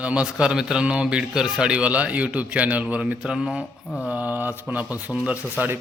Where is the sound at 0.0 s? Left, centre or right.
Centre.